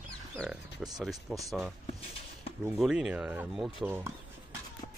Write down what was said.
Questa risposta lungolinea è molto.